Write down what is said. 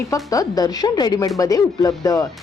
फक्त दर्शन रेडीमेड मध्ये उपलब्ध.